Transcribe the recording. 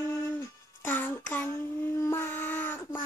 ต่างกันมากมาย